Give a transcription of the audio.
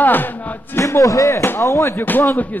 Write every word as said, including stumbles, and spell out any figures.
E morrer aonde, quando quiser.